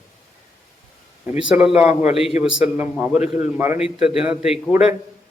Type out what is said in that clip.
நபி ஸல்லல்லாஹு அலைஹி வஸல்லம் அவர்கள் மரணித்த தினத்தை கூட